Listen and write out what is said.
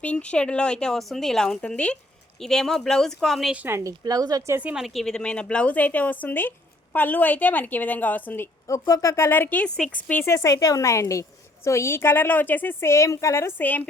Pink షేడ్లో అయితే వస్తుంది. ఇలా ఉంటుంది. ఇదేమో బ్లౌజ్ కాంబినేషన్ అండి. బ్లౌజ్ వచ్చేసి మనకి ఈ విధమైన బ్లౌజ్ అయితే వస్తుంది. పళ్ళు అయితే మనకి ఈ విధంగా వస్తుంది. ఒక్కొక్క కలర్కి 6 పీసెస్ అయితే ఉన్నాయండి. సో ఈ కలర్లో వచ్చేసి same colour same.